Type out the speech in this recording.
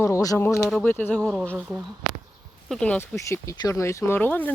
Загорожа, можна робити загорожу з нього. Тут у нас кущики чорної смородини.